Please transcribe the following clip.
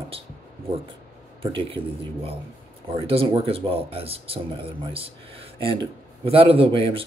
work particularly well, or it doesn't work as well as some of my other mice. And with that out of the way, I'm just